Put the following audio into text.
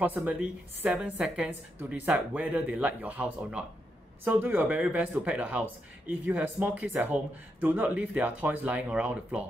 Approximately 7 seconds to decide whether they like your house or not. So do your very best to pack the house. If you have small kids at home, do not leave their toys lying around the floor.